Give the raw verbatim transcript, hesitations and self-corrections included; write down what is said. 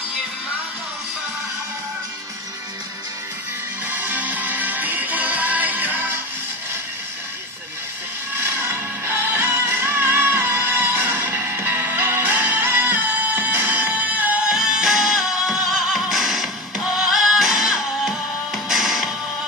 In my bonfire heart. People like us.